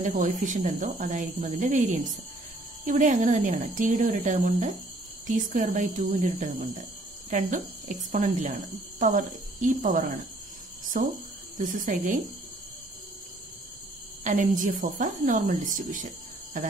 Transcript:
Coefficient എന്തോ അതായിരിക്കും അതിന്റെ വേരിയൻസ്. ഇവിടെ അങ്ങനെ തന്നെയാണ്. ടിയുടെ ഒരു ടേം ഉണ്ട്, T square by ടുവിന്റെ ഒരു ടേം ഉണ്ട്. രണ്ടും എക്സ്പോണന്റിലാണ്, പവർ ഈ പവറാണ്. So this is again an MGF of a normal distribution.